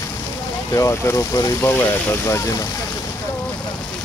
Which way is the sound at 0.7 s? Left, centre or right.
Left.